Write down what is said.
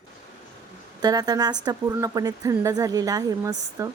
तर आता नाश्ता पूर्णपणे थंड झालेला आहे मस्त.